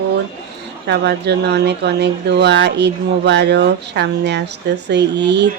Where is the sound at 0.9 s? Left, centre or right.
Right.